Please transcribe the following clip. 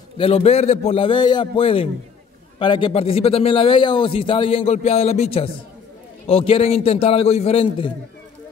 De los verdes por la bella pueden. Para que participe también la bella o si está alguien golpeada de las bichas. O quieren intentar algo diferente.